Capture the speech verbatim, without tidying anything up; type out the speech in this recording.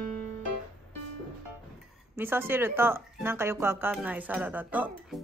味噌汁となんかよくわかんないサラダと。